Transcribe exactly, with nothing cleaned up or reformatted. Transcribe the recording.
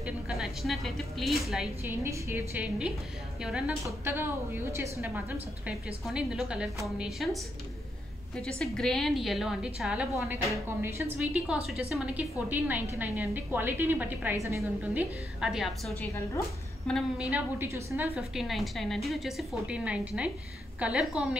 కనుక నచ్చినట్లయితే please like చేయండి, షేర్ చేయండి. ఎవరన్నా కొత్తగా యూజ్ చేస్తుంటే మాత్రం సబ్స్క్రైబ్ చేసుకోండి. ఇందులో కలర్ కాంబినేషన్స్ ఇది వచ్చేసి grey and yellow అండి. చాలా బాగున్నాయి కలర్ కాంబినేషన్స్. వీటి కాస్ట్ వచ్చేసి మనకి fourteen ninety nine అండి. క్వాలిటీని బట్టి ప్రైస్ అనేది ఉంటుంది, అది అబ్జర్వ్ చేయగలరు. మనం మీనా బూటీ చూసింది fifteen ninety nine అండి. ఇది వచ్చేసి fourteen ninety nine. Colour combination.